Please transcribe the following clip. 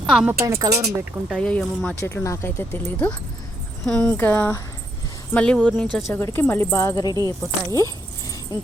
అమ్మ పైన కలవరం పెట్టుకుంటాయో ఏమో మా చెట్లు, నాకైతే తెలీదు. ఇంకా మళ్ళీ ఊరి నుంచి వచ్చేగుడికి మళ్ళీ బాగా రెడీ అయిపోతాయి.